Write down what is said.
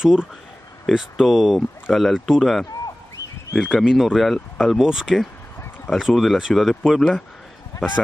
Sur, esto a la altura del Camino Real al Bosque, al sur de la ciudad de Puebla.